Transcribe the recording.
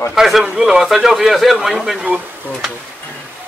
Hay so ɓe njuula, wasa jawta yeeso elmo yimɓe njuula.